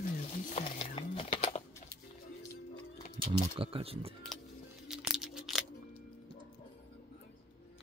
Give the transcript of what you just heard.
여기 있어요. 엄마 깎아준대.